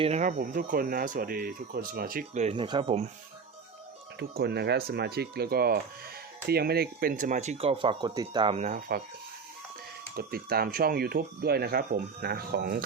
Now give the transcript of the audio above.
นะครับผมทุกคนนะสวัสดีทุกคนสมาชิกเลยนะครับผม ทุกคนนะครับสมาชิกแล้วก็ ที่ยังไม่ได้เป็นสมาชิกก็ฝากกดติดตามนะฝาก กดติดตามช่อง YouTube ด้วยนะครับผมนะของ